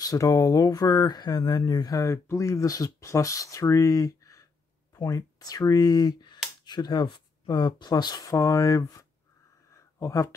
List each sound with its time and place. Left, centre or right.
0.0 s speech: left
2.0 s speech: left
9.7 s a sound: left